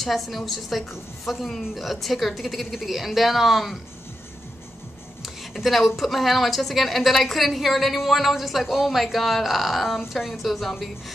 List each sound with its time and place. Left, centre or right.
0.0 s a woman's voice: centre
5.2 s a woman's voice: centre